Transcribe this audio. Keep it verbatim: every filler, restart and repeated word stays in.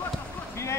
Bine.